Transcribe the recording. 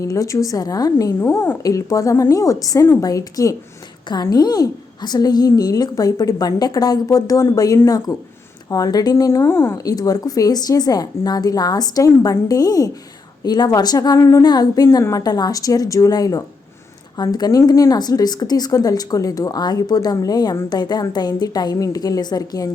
నీళ్ళు చూసారా, నేను వెళ్ళిపోదామని వచ్చాను బయటికి, కానీ అసలు ఈ నీళ్ళకి భయపడి బండి ఎక్కడ ఆగిపోద్దో అని భయం నాకు. ఆల్రెడీ నేను ఇదివరకు ఫేస్ చేసా. నాది లాస్ట్ టైం బండి ఇలా వర్షాకాలంలోనే ఆగిపోయింది అనమాట, లాస్ట్ ఇయర్ జూలైలో. అందుకని ఇంక నేను అసలు రిస్క్ తీసుకోదలుచుకోలేదు, ఆగిపోదాంలే ఎంత అయితే అంత అయింది టైం ఇంటికి వెళ్ళేసరికి అని.